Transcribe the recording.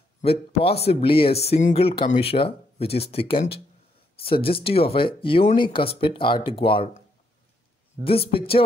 with possibly a single commissure which is thickened, suggestive of a unicuspid aortic valve. This picture